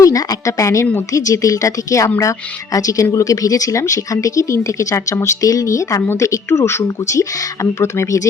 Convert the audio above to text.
না একটা প্যানের মধ্যে যে তেলটা থেকে আমরা চিকেনগুলোকে ভেজেছিলাম সেখান থেকেই 3 থেকে 4 চামচ তেল নিয়ে তার মধ্যে একটু রসুন কুচি আমি প্রথমে ভেজে।